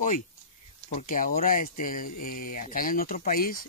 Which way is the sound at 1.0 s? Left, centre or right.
Left.